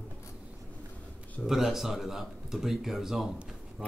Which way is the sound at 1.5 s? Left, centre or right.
Centre.